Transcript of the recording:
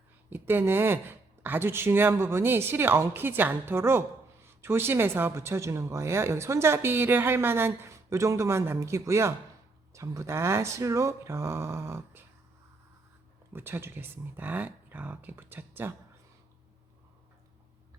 이때는 아주 중요한 부분이 실이 엉키지 않도록 조심해서 묻혀주는 거예요. 여기 손잡이를 할 만한 요 정도만 남기고요. 전부 다 실로 이렇게 묻혀주겠습니다. 이렇게 묻혔죠?